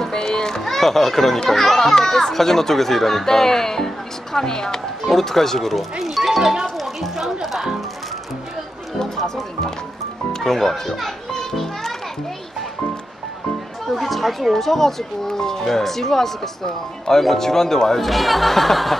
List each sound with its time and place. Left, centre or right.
0.1 s music: left
0.6 s a child's voice: centre
5.1 s a child's voice: centre
5.9 s music: centre
10.4 s a child's voice: centre
11.5 s children playing: centre
13.8 s chatter: centre
14.5 s a child's voice: centre
18.0 s speech: centre